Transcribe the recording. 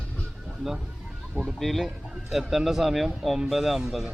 എന്താ ഉടുപ്പിയിൽ എത്തേണ്ട സമയം 9:50.